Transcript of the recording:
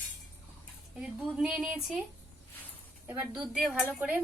এই যে দুধ নিয়ে নিয়েছি, এবার দুধ দিয়ে ভালো করে